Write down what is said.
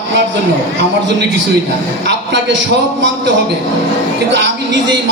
আপনার জন্য, আমার জন্য কিছুই না। আপনাকে সব মানতে হবে, কিন্তু আমি নিজেই।